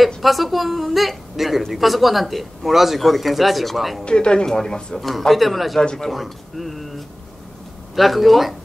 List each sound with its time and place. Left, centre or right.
0.2 s speech: centre
4.0 s speech: left
5.3 s speech: centre
5.8 s speech: left
6.0 s speech: centre